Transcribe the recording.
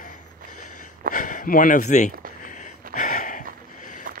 One of the